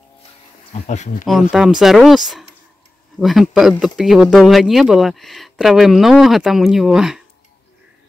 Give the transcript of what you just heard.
Он там зарос. Его долго не было. Травы много там у него.